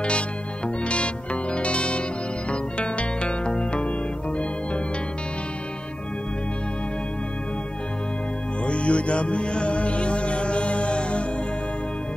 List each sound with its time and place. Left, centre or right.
0.8 s music: left
8.6 s music: left